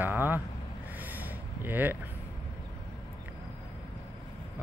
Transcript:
예.